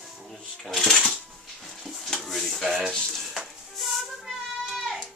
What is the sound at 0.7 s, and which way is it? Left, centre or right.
Cash register, centre.